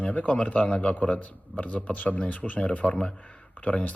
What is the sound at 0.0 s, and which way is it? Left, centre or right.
Speech, left.